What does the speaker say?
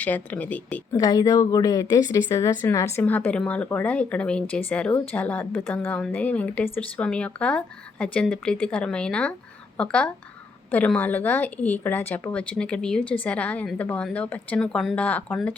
క్షేత్రం ఇది. ఇంకా ఐదవ గుడి అయితే శ్రీ సుదర్శన నరసింహ పెరుమాలు కూడా ఇక్కడ వేయించేశారు. చాలా అద్భుతంగా ఉంది. వెంకటేశ్వర స్వామి యొక్క అత్యంత ప్రీతికరమైన ఒక పెరుమాలుగా ఇక్కడ చెప్పవచ్చు. ఇక్కడ వ్యూ చూసారా ఎంత బాగుందో. పచ్చని కొండ, ఆ కొండ.